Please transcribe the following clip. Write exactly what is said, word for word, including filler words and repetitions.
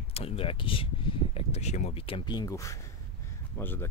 Do jakichś, jak to się mówi, kempingów. Może do